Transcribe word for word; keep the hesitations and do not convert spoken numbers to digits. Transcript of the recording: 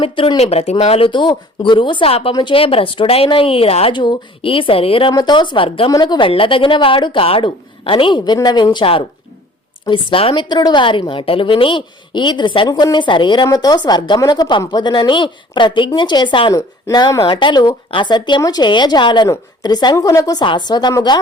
విశ్వామిత్రుణ్ణి బ్రతిమాలుతూ, గురువు శాపముచే భ్రష్టుడైన ఈ రాజు ఈ శరీరముతో స్వర్గమునకు వెళ్ళదగిన వాడు కాడు అని విన్నవించారు. విశ్వామిత్రుడు వారి మాటలు విని, ఈ త్రిశంకుని శరీరముతో స్వర్గమునకు పంపుదనని ప్రతిజ్ఞ చేశాను. నా మాటలు అసత్యము చేయజాలను. త్రిశంకునకు శాశ్వతముగా.